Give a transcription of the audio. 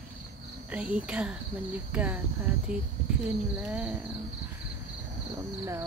นี่ค่ะบรรยากาศพระอาทิตย์ขึ้นแล้ว ลมหนาว